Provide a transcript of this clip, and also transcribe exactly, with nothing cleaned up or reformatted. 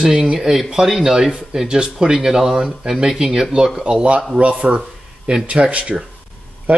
Using a putty knife and just putting it on and making it look a lot rougher in texture.